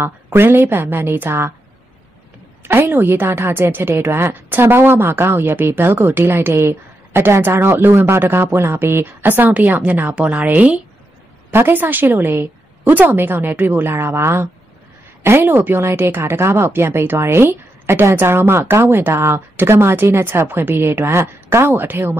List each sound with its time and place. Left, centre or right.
0.0 s speech: right
2.6 s a woman's voice: right